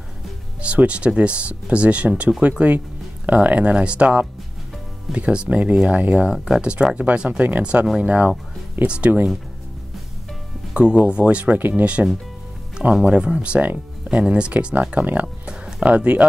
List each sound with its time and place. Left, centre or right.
0.6 s speech: right
6.3 s speech: centre
10.7 s speech: centre
15.4 s music: centre